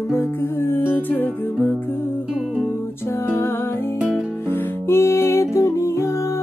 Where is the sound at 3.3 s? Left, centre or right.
Left.